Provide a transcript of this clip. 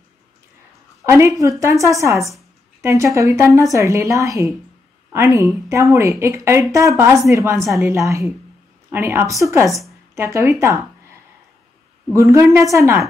अनेक वृत्तांचा साज त्यांच्या कवितांना चढलेला आहे आणि त्यामुळे एक ऐटदार बाज निर्माण झालेला आहे आणि आपसुकच त्या कविता गुणगुणण्याचा नाद.